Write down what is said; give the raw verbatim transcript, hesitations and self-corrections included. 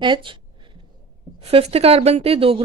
H۔ Fifth carbon تے دو۔